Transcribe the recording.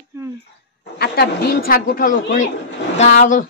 अब तब दिन छा गुठलू कुणी दाल।